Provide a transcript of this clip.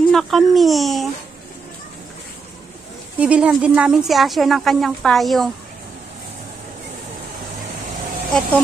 Na kami. Bibilhan din namin si Asher ng kanyang payong. Eto.